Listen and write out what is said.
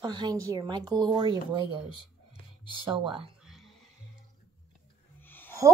Behind here, my glory of Legos. So,